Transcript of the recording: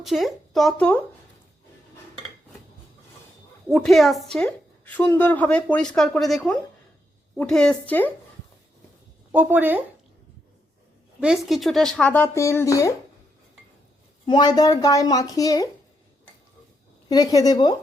তত উঠে আসছে। সুন্দরভাবে পরিষ্কার করে দেখুন উঠে এসছে। ওপরে বেশ কিছুটা সাদা তেল দিয়ে ময়দার গায়ে মাখিয়ে রেখে দেব।